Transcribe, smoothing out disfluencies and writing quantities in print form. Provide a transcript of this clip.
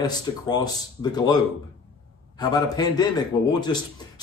Across the globe. How about a pandemic? Well, we'll just